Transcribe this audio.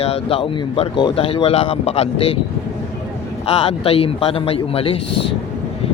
Daong yung barko dahil wala ngang bakante. Aantayin pa na may umalis.